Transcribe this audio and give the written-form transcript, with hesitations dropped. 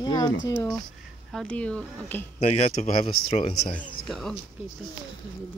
How do you, okay. No, you have to have a straw inside. Let's go. Okay.